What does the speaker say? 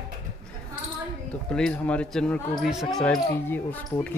तो प्लीज़ हमारे चैनल को भी सब्सक्राइब कीजिए और सपोर्ट कीजिए।